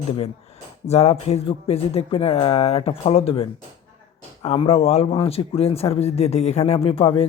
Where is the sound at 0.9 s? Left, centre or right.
Left.